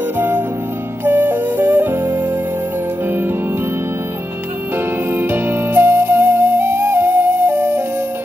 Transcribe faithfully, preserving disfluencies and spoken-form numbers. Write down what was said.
(no speech)